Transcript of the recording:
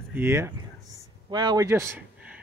Yeah. Well, we just